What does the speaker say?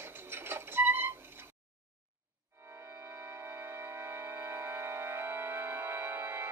(no speech)